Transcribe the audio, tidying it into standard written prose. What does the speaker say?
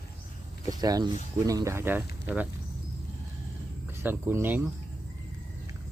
Kesan kuning dah ada, sahabat. Kesan kuning.